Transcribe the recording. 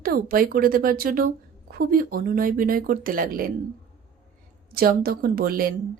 একটা উপায় করে দেবার জন্য খুবই অনুনয় বিনয় করতে লাগলেন। যম তখন বললেন,